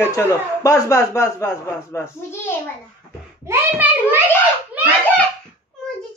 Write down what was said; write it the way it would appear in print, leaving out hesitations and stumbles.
चलो, बस बस बस बस बस बस। मुझे ये वाला नहीं, मैं मुझे।